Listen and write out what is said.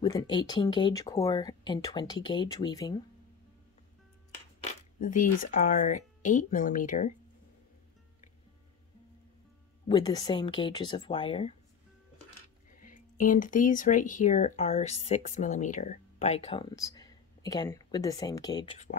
With an 18 gauge core and 20 gauge weaving. These are 8 millimeter with the same gauges of wire. And these right here are 6 millimeter bicones, again with the same gauge of wire.